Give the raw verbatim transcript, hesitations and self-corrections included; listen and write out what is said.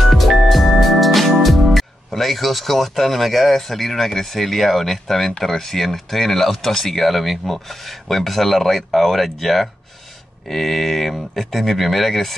Hola hijos, ¿cómo están? Me acaba de salir una Cresselia, honestamente recién. Estoy en el auto, así que da lo mismo. Voy a empezar la raid ahora ya. Eh, esta es mi primera Cresselia.